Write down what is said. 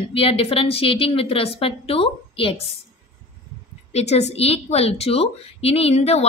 We are differentiating with respect to x, which is equal to, இனி இந்த